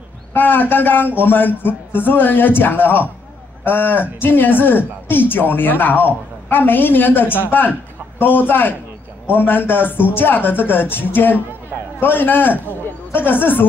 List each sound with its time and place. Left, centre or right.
0.3 s a man's voice: left